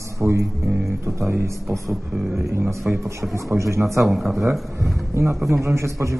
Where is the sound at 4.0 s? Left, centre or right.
Centre.